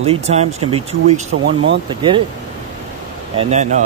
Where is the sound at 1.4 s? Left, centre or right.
Right.